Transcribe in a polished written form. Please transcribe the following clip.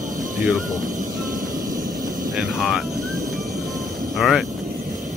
Beautiful. And hot. All right.